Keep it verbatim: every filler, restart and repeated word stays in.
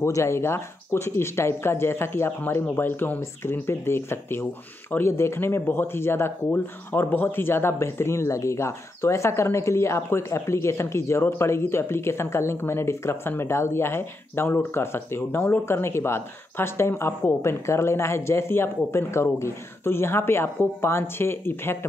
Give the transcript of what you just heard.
हो जाएगा कुछ इस टाइप का, जैसा कि आप हमारे मोबाइल के होम स्क्रीन पे देख सकते हो। और ये देखने में बहुत ही ज़्यादा कूल और बहुत ही ज़्यादा बेहतरीन लगेगा। तो ऐसा करने के लिए आपको एक एप्लीकेशन की ज़रूरत पड़ेगी। तो एप्लीकेशन का लिंक मैंने डिस्क्रिप्शन में डाल दिया है, डाउनलोड कर सकते हो। डाउनलोड करने के बाद फर्स्ट टाइम आपको ओपन कर लेना है। जैसे ही आप ओपन करोगे तो यहाँ पे आपको पाँच छः इफेक्ट।